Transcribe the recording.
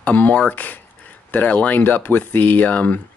A mark that I lined up with the